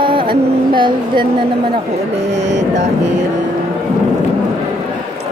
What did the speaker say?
Anmelden na naman ako ulit dahil.